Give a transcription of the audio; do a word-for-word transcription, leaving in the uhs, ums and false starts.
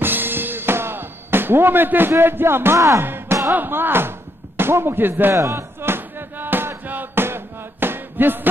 O homem tem direito de amar, amar, como quiser. De